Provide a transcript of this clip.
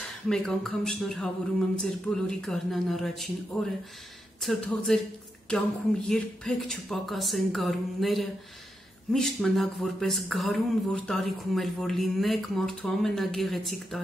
Մեկ անգամ շնորհավորում եմ ձեր բոլորի գարնան առաջին օրը, թող ձեր կյանքում երբեք չպակասեն գարունները, միշտ մնաք որպես գարուն, որ տարիքում էլ որ լինեք, մարդու ամենագեղեցիկ։